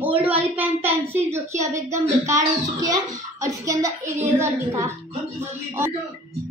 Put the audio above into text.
Old वाली pen pencil जो कि अब एकदम बेकार हो चुकी है और इसके अंदर इरेजर भी था।